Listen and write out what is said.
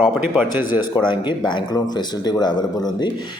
Property purchase చేసుకోవడానికి bank loan facility కూడా available ఉంది.